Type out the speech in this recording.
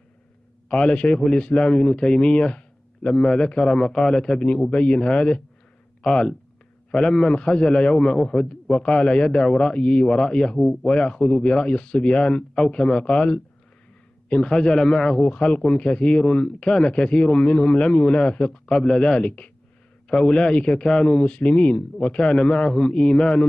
قال شيخ الإسلام ابن تيمية لما ذكر مقالة ابن أبي هذه قال: فلما انخزل يوم أحد وقال يدع رأيي ورأيه ويأخذ برأي الصبيان، أو كما قال، انخزل معه خلق كثير كان كثير منهم لم ينافق قبل ذلك، فأولئك كانوا مسلمين وكان معهم إيمان.